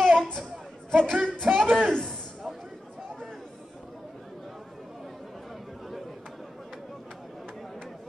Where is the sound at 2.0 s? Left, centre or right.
Centre.